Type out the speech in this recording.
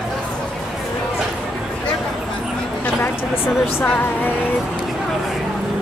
Come back to this other side.